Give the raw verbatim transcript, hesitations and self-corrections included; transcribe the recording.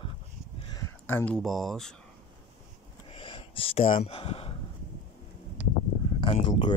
Handlebars, stem, handle grip.